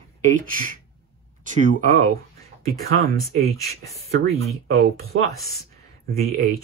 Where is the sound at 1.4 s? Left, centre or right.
Right.